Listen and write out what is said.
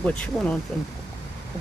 거 치고는 좀.